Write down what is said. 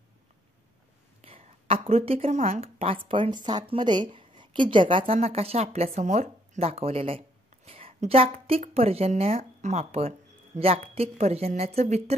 आकृती क्रमांक 5.7मध्ये की जगाचा नकाशा आपल्यासमोर दाखवलेला आहे. जागतिक पर्जन्य मापन, जागतिक पर्जन्याचं वितरण.